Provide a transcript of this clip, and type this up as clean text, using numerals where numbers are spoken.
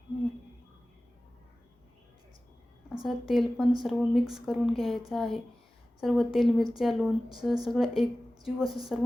असं तेल पण सर्व मिक्स करून घ्यायचं आहे. सर्व तेल, मिरच्या, लोणचं सगळं एकजीव असं सर्व.